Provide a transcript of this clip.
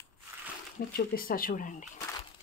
మీకు చూపిస్తా చూడండి.